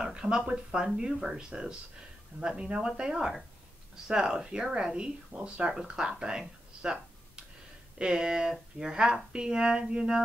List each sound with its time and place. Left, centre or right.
0.0 s speech: centre